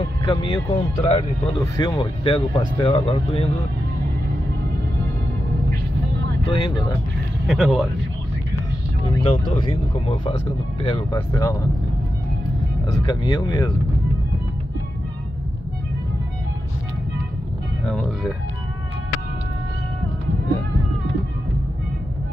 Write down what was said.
Caminho contrário de quando eu filmo e pego o pastel, agora tô indo, né? Lógico. Não tô vindo como eu faço quando pego o pastel, né? Mas o caminho é o mesmo. Vamos ver.